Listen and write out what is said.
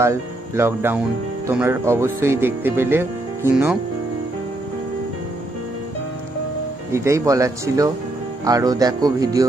Lockdown তোমরা অবশ্যই দেখতে পেলে কিনো। এটাই বলার ছিল। আরও দেখো ভিডিও।